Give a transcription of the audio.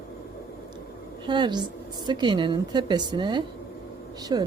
Her sık iğnenin tepesine şöyle.